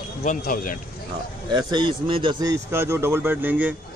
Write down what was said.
1000। हाँ, ऐसे ही इसमें जैसे इसका जो डबल बेड लेंगे।